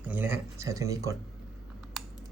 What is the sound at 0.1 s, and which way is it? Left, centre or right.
Speech, centre.